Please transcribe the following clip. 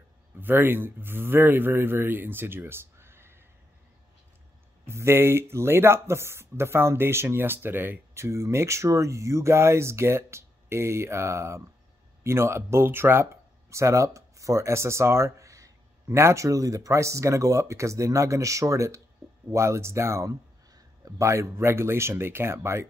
Very, very, very, very insidious. They laid out the foundation yesterday to make sure you guys get a bull trap set up for SSR. Naturally, the price is going to go up because they're not going to short it while it's down. By regulation, they can't. By